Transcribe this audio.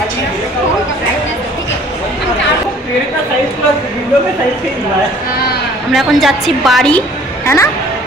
আমরা এখন যাচ্ছি বাড়ি, হ্যাঁ না?